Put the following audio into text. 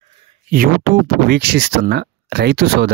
YouTube వీక్షిస్తున్న రైతు సోదరు.